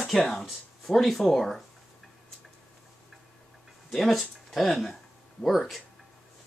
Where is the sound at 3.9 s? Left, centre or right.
Centre.